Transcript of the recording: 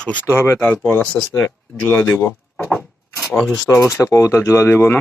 সুস্থ হবে তারপর আস্তে আস্তে জোড়া দিব। অসুস্থ অবস্থায় কবুতর জোড়া দিব না।